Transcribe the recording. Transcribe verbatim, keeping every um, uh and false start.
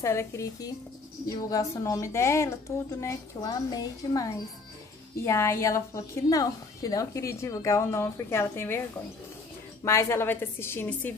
Ela queria que divulgasse o nome dela, tudo, né? Que eu amei demais. E aí ela falou que não, que não queria divulgar o nome porque ela tem vergonha. Mas ela vai estar assistindo esse